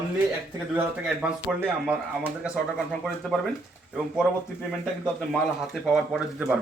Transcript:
Only 1 থেকে 2 হাজার টাকা অ্যাডভান্স করলে আমাদের কাছে অর্ডার কনফার্ম করে দিতে পারবেন এবং পরবর্তী পেমেন্টটা কিন্তু আপনি মাল হাতে পাওয়ার পরে দিতে পারবেন।